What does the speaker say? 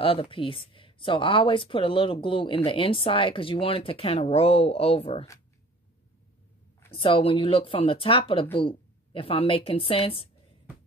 Other piece. So I always put a little glue in the inside because you want it to kind of roll over. So when you look from the top of the boot, if I'm making sense,